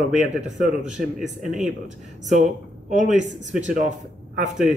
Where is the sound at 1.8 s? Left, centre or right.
Right.